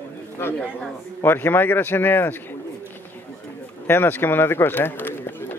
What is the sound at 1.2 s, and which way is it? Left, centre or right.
Speech, left.